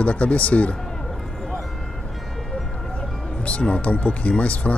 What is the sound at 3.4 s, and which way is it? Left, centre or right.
Speech, left.